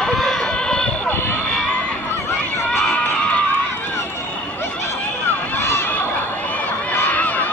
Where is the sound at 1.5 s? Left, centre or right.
Centre.